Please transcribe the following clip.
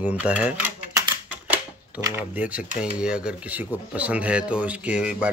घूमता है। तो आप देख सकते हैं, ये अगर किसी को पसंद है तो इसके बारे।